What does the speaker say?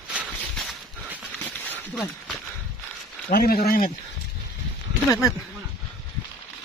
Itu, Met. Lari, Met, orangnya, Met. Itu, Met, Met.